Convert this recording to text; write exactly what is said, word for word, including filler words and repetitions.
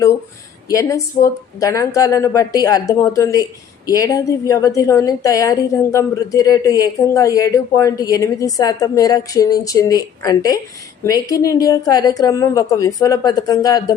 NSO గణాంకాలను బట్టి అర్థమవుతుంది. ఏడాది వ్యవధిలోనే తయారీ రంగం వృద్ధి రేటు ఏకంగా ఏడు పాయింట్ ఎనిమిది శాతం మేర క్షీణించింది. అంటే మేక్ ఇన్ ఇండియా కార్యక్రమం ఒక విఫల పథకంగా అర్థం.